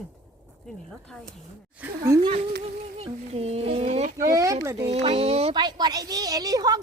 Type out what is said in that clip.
นี่เราไทยเห็น นี่นี่นี่นี่เก็บ เก็บเลยเด็ ไปบอดไอ้นี่ไอ้ลี่ห้อง